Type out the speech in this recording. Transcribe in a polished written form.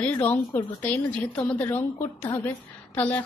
রং করব, তাই না? যেহেতু আমাদের রং করতে হবে, তাহলে।